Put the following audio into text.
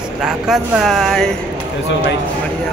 राकत भाई। कैसे हो भाई? बढ़िया।